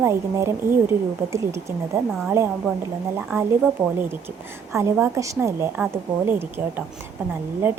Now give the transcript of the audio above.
വൈകുന്നേരം ഈ ഒരു രൂപത്തിലിരിക്കുന്നത്. നാളെ ആകുമ്പോൾ ഉണ്ടല്ലോ നല്ല അലുവ പോലെ ഇരിക്കും. ഹലുവ കഷ്ണമില്ലേ അതുപോലെ ഇരിക്കും കേട്ടോ. അപ്പം നല്ല.